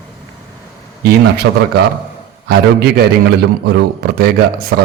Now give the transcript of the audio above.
ഈ നക്ഷത്രക്കാർ ആരോഗ്യകാര്യങ്ങളിലും ഒരു പ്രത്യേക ശ്രദ്ധ.